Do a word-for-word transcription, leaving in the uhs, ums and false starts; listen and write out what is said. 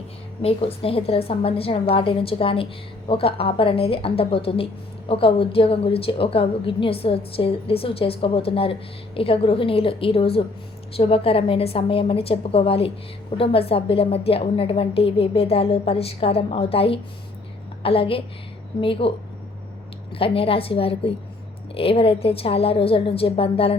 మీకు స్నేహితులకు సంబంధించిన వాటి నుంచి కానీ ఒక ఆఫర్ అనేది అందబోతుంది. ఒక ఉద్యోగం గురించి ఒక good news receive చేసుకోబోతున్నారు. ఇక గృహిణీలు ఈరోజు శుభకరమైన సమయం అని చెప్పుకోవాలి. కుటుంబ సభ్యుల మధ్య ఉన్నటువంటి విభేదాలు పరిష్కారం అవుతాయి. అలాగే మీకు కన్యరాశి వారికి ఎవరైతే చాలా రోజుల నుంచి బంధాలను.